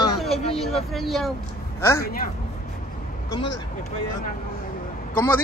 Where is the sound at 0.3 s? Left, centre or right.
Centre.